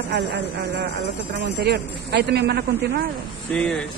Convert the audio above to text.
Al otro tramo anterior. ¿Ahí también van a continuar? Sí.